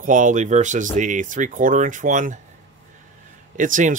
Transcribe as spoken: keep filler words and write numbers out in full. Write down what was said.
quality versus the three quarter inch one, it seems